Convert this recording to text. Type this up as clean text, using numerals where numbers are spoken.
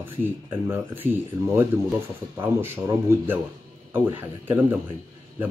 في المواد المضافة في الطعام والشراب والدواء. أول حاجة الكلام ده مهم.